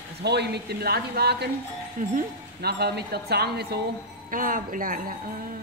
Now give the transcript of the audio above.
Das Heu mit dem Ladewagen, nachher mit der Zange so. Ah.